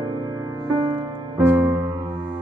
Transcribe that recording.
Two.